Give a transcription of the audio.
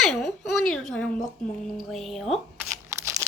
효원이도 저녁 먹고 먹는 거예요.